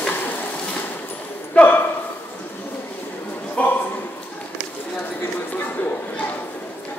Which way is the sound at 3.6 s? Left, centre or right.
Left.